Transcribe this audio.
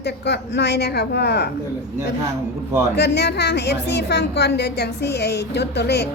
จะกดหน่อยนะคะพ่อ แนวทางของคุณพ่อ เกินแนวทางให้ FC ฟังก่อนเดี๋ยวจังซี่ไอ้จดตัวเลข